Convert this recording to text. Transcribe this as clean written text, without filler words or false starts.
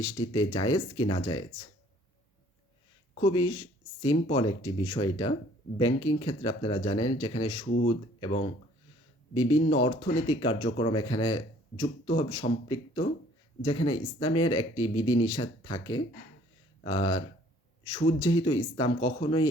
দৃষ্টিতে জায়েজ কি না জায়েজ? খুবই সিম্পল একটি বিষয় এটা। ব্যাংকিং ক্ষেত্রে আপনারা জানেন, যেখানে সুদ এবং বিভিন্ন অর্থনৈতিক কার্যক্রম এখানে যুক্ত, সম্পৃক্ত, যেখানে ইসলামের একটি বিধিনিষেধ থাকে। আর সুদ যেহেতু ইসলাম কখনোই